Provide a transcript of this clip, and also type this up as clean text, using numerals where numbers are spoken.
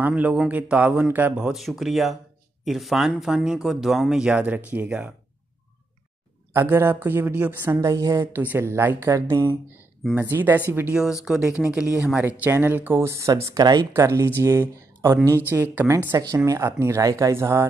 तमाम लोगों के तआवुन का बहुत शुक्रिया। इरफान फ़ानी को दुआओं में याद रखिएगा। अगर आपको ये वीडियो पसंद आई है तो इसे लाइक कर दें। मज़ीद ऐसी वीडियोज़ को देखने के लिए हमारे चैनल को सब्सक्राइब कर लीजिए और नीचे कमेंट सेक्शन में अपनी राय का इजहार।